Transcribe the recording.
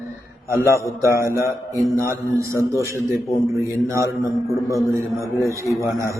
அல்லாஹு தஆலா இந்நாளின் சந்தோஷத்தை போன்று எந்நாளும் நம் குடும்பங்களில் மகிழ செய்வானாக.